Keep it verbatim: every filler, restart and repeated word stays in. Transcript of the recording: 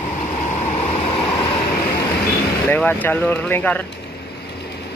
Lewat jalur lingkar.